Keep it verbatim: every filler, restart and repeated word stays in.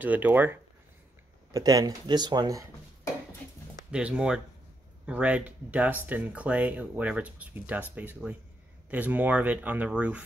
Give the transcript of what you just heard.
To the door. But then this one, there's more red dust and clay, whatever it's supposed to be, dust basically. There's more of it on the roof.